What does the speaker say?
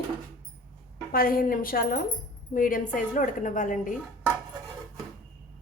15 నిమిషాలు మీడియం సైజులో ఉడకనివ్వాలండి.